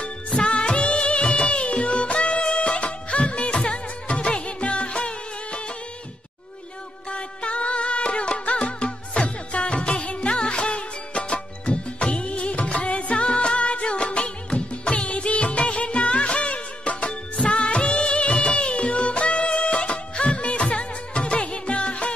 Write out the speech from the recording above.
सारी उम्र हमें संग रहना है। फूलों का तारों का सबका कहना है, एक हजारों में मेरी बहना है। सारी उम्र हमें संग रहना है।